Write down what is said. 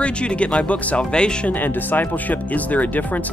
You to get my book, Salvation and Discipleship, Is There a Difference?